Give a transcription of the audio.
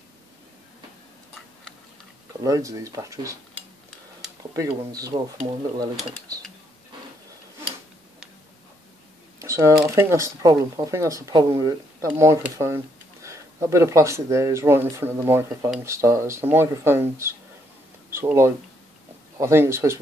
Got loads of these batteries. Got bigger ones as well for my little helicopters. So I think that's the problem. I think that's the problem with it. That microphone, that bit of plastic there is right in front of the microphone for starters. The microphone's sort of like, I think it's supposed to